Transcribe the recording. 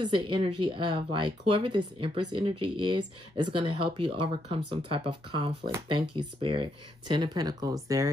Is the energy of like whoever this Empress energy is, is going to help you overcome some type of conflict. Thank you, Spirit. Ten of Pentacles. There.